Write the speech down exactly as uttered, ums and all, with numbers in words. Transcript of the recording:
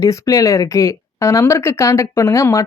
டிஸ்ப்ளேல இருக்கு. அந்த நம்பருக்கு கான்டாக்ட் பண்ணுங்க.